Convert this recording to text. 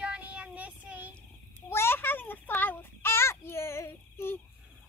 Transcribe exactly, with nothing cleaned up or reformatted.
Johnny and Missy. We're having a fire without you.